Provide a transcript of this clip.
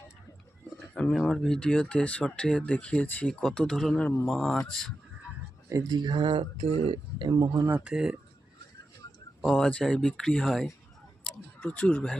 আমি আমার ভিডিওতে শর্টে দেখিয়েছি কত ধরনের মাছ এই দীঘাতে, এই মোহনাতে পাওয়া যায়, বিক্রি হয় প্রচুর।